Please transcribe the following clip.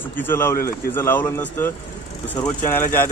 चुकीचं लावलेलं आहे. ते जर लावलं नसतं तर सर्वोच्च न्यायालयाच्या.